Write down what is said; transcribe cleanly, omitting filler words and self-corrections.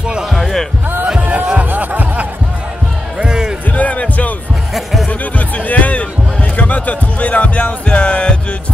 Ok. Dis-nous la même chose. Dis-nous d'où tu viens et comment tu as trouvé l'ambiance du